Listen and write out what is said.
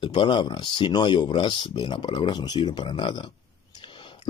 De palabras. Si no hay obras, las palabras no sirven para nada.